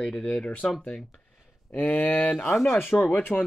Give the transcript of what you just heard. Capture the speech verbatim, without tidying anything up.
It or something. And I'm not sure which one.